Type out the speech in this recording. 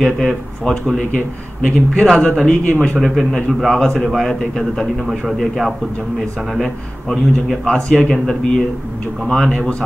गए थे फ़ौज को लेके। लेकिन फिर हज़रत अली के मशवरे पर नहजुल बलाग़ा से रिवायत है कि हज़रत अली ने मशवरा दिया कि आप खुद जंग में हिस्सा न लें, और यूँ जंग कासिया के अंदर भी ये जो कमान है वो।